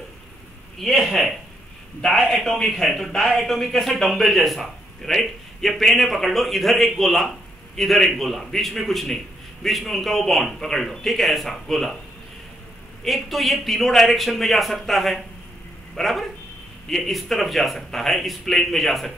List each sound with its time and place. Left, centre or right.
0.7 s a man's voice: centre
2.3 s a man's voice: centre
13.0 s a man's voice: centre